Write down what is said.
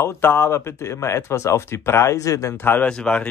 Schaut da aber bitte immer etwas auf die Preise, denn teilweise variieren